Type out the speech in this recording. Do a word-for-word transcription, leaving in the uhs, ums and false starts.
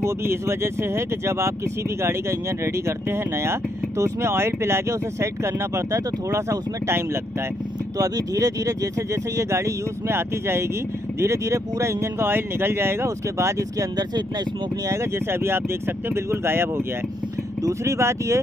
वो भी इस वजह से है कि जब आप किसी भी गाड़ी का इंजन रेडी करते हैं नया, तो उसमें ऑयल पिला के उसे सेट करना पड़ता है, तो थोड़ा सा उसमें टाइम लगता है। तो अभी धीरे धीरे जैसे जैसे ये गाड़ी यूज़ में आती जाएगी, धीरे धीरे पूरा इंजन का ऑयल निकल जाएगा। उसके बाद इसके अंदर से इतना स्मोक नहीं आएगा, जैसे अभी आप देख सकते हैं बिल्कुल गायब हो गया है। दूसरी बात ये।